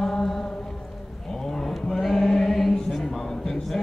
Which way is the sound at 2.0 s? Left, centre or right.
Centre.